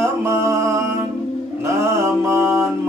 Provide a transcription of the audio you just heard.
Naaman, Naaman.